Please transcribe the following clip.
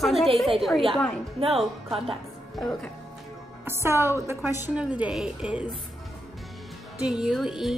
Of the days I do, Or are you blind? No, contacts. Oh, okay. So the question of the day is, do you eat